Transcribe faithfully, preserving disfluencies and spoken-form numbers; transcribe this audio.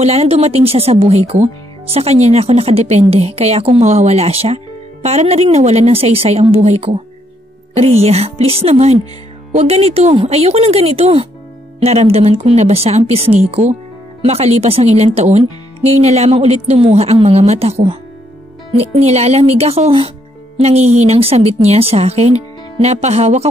Mula nang dumating siya sa buhay ko, sa kanya na ako nakadepende, kaya kung mawawala siya, para na rin nawalan ng saysay ang buhay ko. Ria, please naman. Huwag ganito. Ayoko ng ganito. Naramdaman kong nabasa ang pisngi ko. Makalipas ang ilang taon, ngayon na lamang ulit lumuha ang mga mata ko. N- nilalamig ako. Nangihinang sambit niya sa akin. Napahawak.